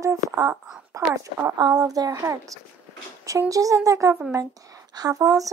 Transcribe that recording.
Part or all of their herds. Changes in the government have also.